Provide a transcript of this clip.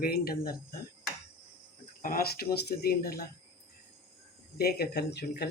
ಬೇಂಡಂದರ್ಥ. Fast ಮಸ್ತ್ ದೀಂಡಲ ಬೇಗ ಕಂಚುಂಡು.